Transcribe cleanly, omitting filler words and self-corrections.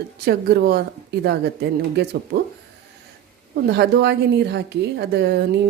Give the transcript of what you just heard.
ಚಗ್ರುವ ಇದಾಗುತ್ತೆ ನುಗ್ಗೆ ಸೊಪ್ಪು. ಒಂದು ಹದವಾಗಿ ನೀರು ಹಾಕಿ ಅದು ನೀವು.